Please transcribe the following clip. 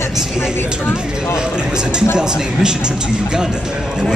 NCAA tournament. But it was a 2008 mission trip to Uganda that